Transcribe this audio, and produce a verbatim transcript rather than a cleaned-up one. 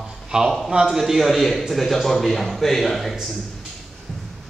好，那这个第二列，这个叫做两倍的 x。